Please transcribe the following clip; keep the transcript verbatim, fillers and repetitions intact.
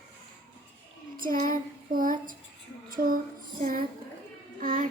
ચાર, પાંચ, છ, સાત, આઠ.